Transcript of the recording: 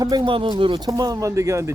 300만 원으로 1,000만 원 만들게 하는데.